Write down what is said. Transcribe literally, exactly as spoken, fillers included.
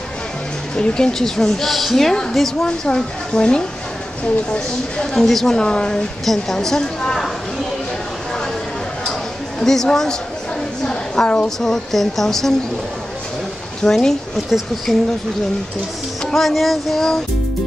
So you can choose from here. These ones are twenty. And this one are ten thousand. These ones are also ten thousand. twenty. Está escogiendo sus lentes. Oh, 안녕하세요.